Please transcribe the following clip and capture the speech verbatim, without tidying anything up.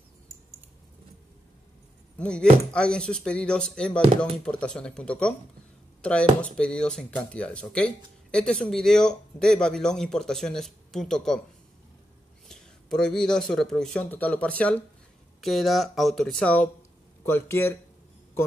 Muy bien, hagan sus pedidos en babilón importaciones punto com. Traemos pedidos en cantidades, ¿ok? Este es un video de babilón importaciones punto com. Prohibida su reproducción total o parcial. Queda autorizado cualquier